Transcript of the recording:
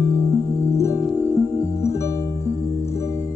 (no speech)